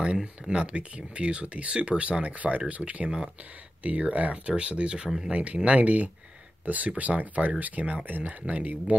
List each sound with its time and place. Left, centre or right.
0.0 s speech: centre